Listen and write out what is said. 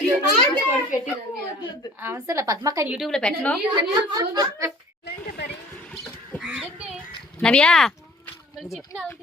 అవసరం పద్మక్క యూట్యూబ్ లో పెట్టను. నవ్యా.